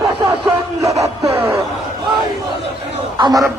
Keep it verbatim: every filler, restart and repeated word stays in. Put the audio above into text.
প্রশাসন জবাব দে। আমার।